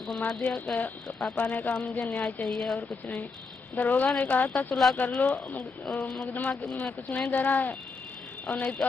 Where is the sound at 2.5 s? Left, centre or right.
Centre.